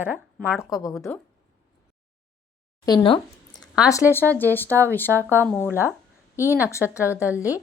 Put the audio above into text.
ಮಾಡ್ಕೋಬಹುದು. ಇನ್ನು ಆಶ್ಲೇಷ, ಜ್ಯೇಷ್ಠ, ವಿಶಾಖ, ಮೂಲ ಈ ನಕ್ಷತ್ರದಲ್ಲಿ.